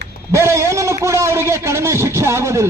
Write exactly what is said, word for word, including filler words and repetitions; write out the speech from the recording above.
ಬೇರೆ ಏನನ್ನು ಕೂಡ ಅವರಿಗೆ ಕಡಿಮೆ ಶಿಕ್ಷೆ ಆಗೋದಿಲ್ಲ.